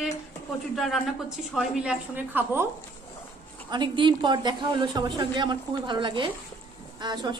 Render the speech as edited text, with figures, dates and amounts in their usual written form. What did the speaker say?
কচুর ডাল রান্না করছি, সবাই মিলে একসঙ্গে খাবো। অনেকদিন পর দেখা হলো সবার সঙ্গে, আমার খুবই ভালো লাগে সবার।